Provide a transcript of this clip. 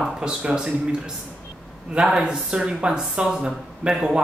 per square centimeters. That is 31,000 megawatt.